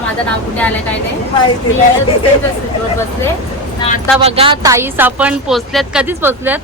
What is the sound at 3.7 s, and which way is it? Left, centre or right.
Speech, centre.